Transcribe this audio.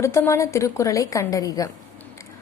பொருத்தமான திருக்குறளை கண்டறிக.